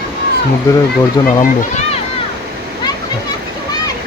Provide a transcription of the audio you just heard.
সমুদ্রের গর্জন আরম্ভ।